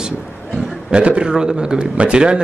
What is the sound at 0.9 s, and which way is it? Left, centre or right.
A man's voice, right.